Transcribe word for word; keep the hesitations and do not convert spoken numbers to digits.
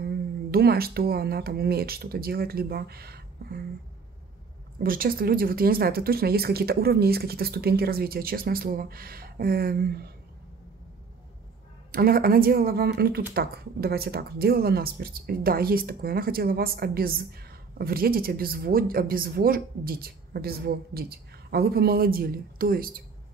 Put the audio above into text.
Думая, что она там умеет что-то делать, либо... Боже, часто люди, вот я не знаю, это точно есть какие-то уровни, есть какие-то ступеньки развития, честное слово. Она, она делала вам, ну тут так, давайте так, делала насмерть. Да, есть такое. Она хотела вас обезвредить, обезвод, обезводить, обезводить. А вы помолодели. То есть...